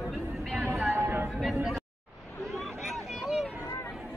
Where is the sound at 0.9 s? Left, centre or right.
Right.